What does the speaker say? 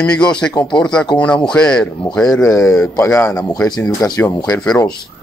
Enemigo se comporta como una mujer, mujer pagana, mujer sin educación, mujer feroz.